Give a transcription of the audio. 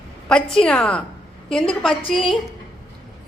పచ్చినా? ఎందుకు పచ్చి?